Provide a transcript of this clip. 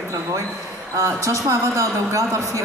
Voi. Ce aș mai avea de adăugat ar fi